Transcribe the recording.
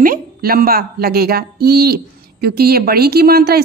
में लंबा लगेगा ई, क्योंकि ये बड़ी की मात्रा।